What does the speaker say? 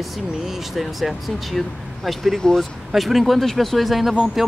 Pessimista em um certo sentido, mas perigoso. Mas por enquanto as pessoas ainda vão ter.